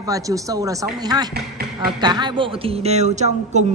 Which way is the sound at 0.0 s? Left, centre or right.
Centre.